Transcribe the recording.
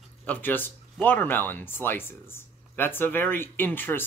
Of just watermelon slices. That's a very interesting.